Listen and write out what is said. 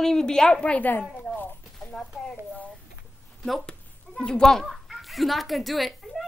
Even be out by then. I'm not tired at all. Nope. You won't. You're not gonna do it.